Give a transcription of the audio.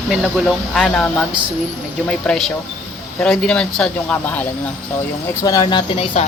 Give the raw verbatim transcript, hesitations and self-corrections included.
Mil na gulong, ana, mags wheel, medyo may presyo. Pero hindi naman sa yung kamahalan, no? So yung X one R natin na isa,